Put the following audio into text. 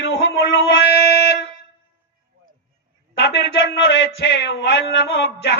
তাদের জন্য রয়েছে ওয়াইল নামক।